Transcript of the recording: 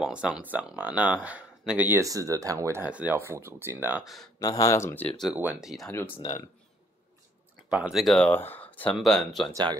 往上涨嘛。那个夜市的摊位，他还是要付租金的啊。那他要怎么解决这个问题？他就只能把这个成本转嫁给。